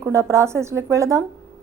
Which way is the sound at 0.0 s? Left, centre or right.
Centre.